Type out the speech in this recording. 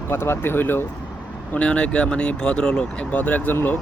কথাবার্তা হইলো। উনি অনেক মানে ভদ্রলোক, এক ভদ্র একজন লোক।